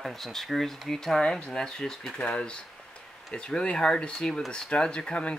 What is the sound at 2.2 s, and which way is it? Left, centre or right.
A man's voice, left.